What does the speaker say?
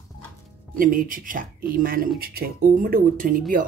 Na metwitwa iyi maa na metwitwa. Ɔwɔ mu dɛ wɔtɔn bi a.